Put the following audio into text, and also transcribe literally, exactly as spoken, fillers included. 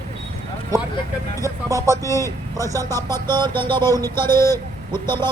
Market कमिटीचे सभापती प्रशांत आप्पाकड, गंगाभाऊ निकाडे, उत्तमराव.